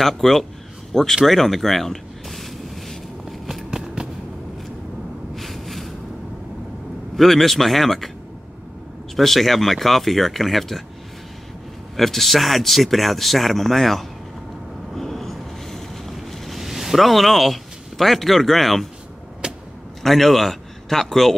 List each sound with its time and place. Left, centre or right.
0.0 s speech: centre
1.1 s a sound: centre
3.7 s a sound: centre
5.3 s a sound: centre
7.2 s speech: centre
9.1 s speech: centre
12.0 s speech: centre
15.0 s boat: centre
19.4 s vehicle: centre
20.0 s a man's voice: centre